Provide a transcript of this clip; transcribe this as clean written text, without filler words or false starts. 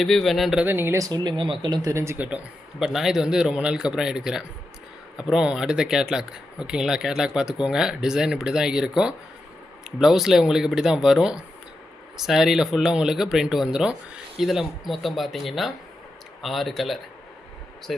Review வேணுன்றதை நீங்களே சொல்லுங்கள், மக்களும் தெரிஞ்சுக்கட்டும். பட் நான் இது வந்து ரொம்ப நாளுக்கு அப்புறம் எடுக்கிறேன். அப்புறம் அடுத்த கேட்லாக், ஓகேங்களா? கேட்லாக் பார்த்துக்கோங்க. டிசைன் இப்படி தான் இருக்கும். ப்ளவுஸில் உங்களுக்கு இப்படி தான் வரும். சாரியில் ஃபுல்லாக உங்களுக்கு பிரிண்ட் வந்துடும். இதில் மொத்தம் பார்த்தீங்கன்னா 6 கலர். ஸோ.